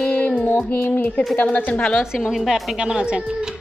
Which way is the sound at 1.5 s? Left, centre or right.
Left.